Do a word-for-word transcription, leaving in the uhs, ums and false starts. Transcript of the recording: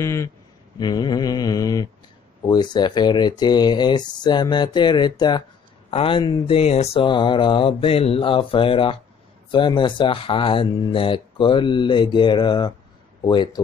وسافرت السما ترتاح عند يسوع رب الأفراح، فمسح عنك كل جراح.